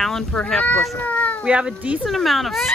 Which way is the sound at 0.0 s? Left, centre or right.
Centre.